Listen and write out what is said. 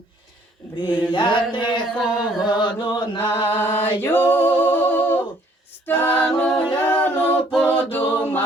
Біля тихого Дунаю стану, гляну, подумаю.